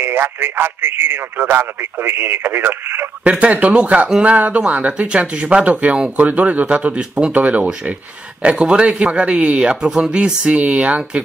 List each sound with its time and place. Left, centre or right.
0.0 s a man's voice: right
3.3 s speech: centre